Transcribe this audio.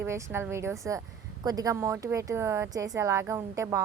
Motivational videos కొద్దిగా motivate చేసేలాగా ఉంటే.